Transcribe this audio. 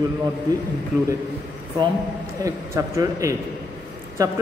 Will not be included from chapter 8. Chapter